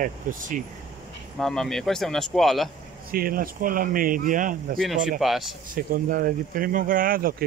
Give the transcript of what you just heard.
Ecco, sì. Mamma mia, questa è una scuola? Sì, è la scuola media, la Qui non si passa. Secondaria di primo grado che